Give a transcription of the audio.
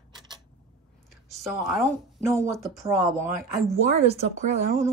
So I don't know what the problem. I wired this up correctly. I don't know.